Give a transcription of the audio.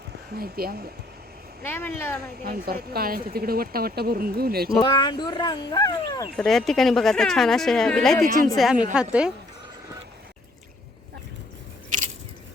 माहिती आहे आम्हाला. नाही म्हणलं माहिती. आम्ही परत काळ्यांच्या तिकडे वट्टा वट्टा भरून घेऊन यायचो. तर या ठिकाणी बघा, आता छान अशा विलायती चिंच आम्ही खातोय.